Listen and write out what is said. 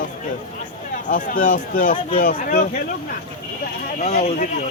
আস্তে আস্তে আস্তে আস্তে আস্তে। না না, ওইদিকে।